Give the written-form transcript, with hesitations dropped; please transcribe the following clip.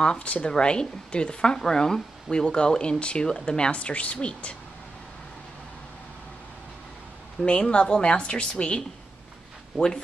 Off to the right, through the front room, we will go into the master suite. Main level master suite, wood